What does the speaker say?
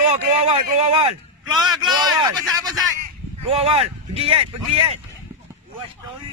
Keluar, keluar Wal, keluar Wal. Keluar, keluar. Apa side, apa side? Keluar Wal. Pergi Yet, pergi Yet.